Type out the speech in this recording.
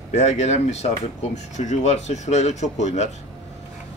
Veya gelen misafir, komşu çocuğu varsa şurayla çok oynar.